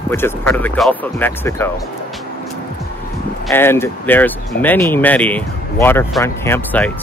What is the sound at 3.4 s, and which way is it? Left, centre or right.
Speech, centre.